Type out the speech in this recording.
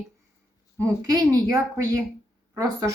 Муки ніякої, просто.